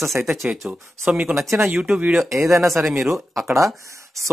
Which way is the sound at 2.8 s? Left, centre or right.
Centre.